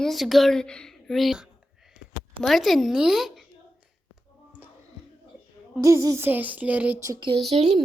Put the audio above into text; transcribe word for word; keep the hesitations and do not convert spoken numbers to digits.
Görüyor. Bu arada niye dizi sesleri çıkıyor söyleyeyim mi?